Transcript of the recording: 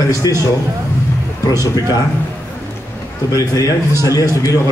Ευχαριστήσω προσωπικά τον Περιφερειάρχη Θεσσαλίας, τον κύριο.